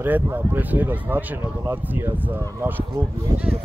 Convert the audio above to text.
Vredna, pre svega značajna donacija za naš klub i uopšte za